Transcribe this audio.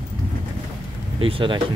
Lisa, dat je.